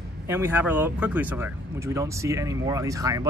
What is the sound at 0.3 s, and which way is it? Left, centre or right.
Speech, centre.